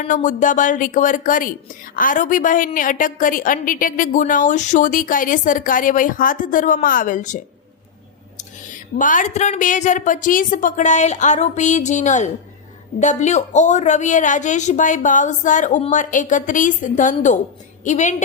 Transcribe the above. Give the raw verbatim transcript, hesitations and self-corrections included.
નો મુદ્દામાલ રિકવર કરી આરોપી બહેનને અટક કરી અનડિટેક્ટ ગુનાઓ શોધી કાયદેસર કાર્યવાહી હાથ ધરવામાં આવેલ છે. બાર ત્રણ બે હજાર પચીસ પકડાયેલ આરોપી જીનલ ડબલ્યુ ઓ રવિ રાજેશભાઈ ભાવસાર, ઉંમર એકત્રીસ, ધંધો ઇવેન્ટ.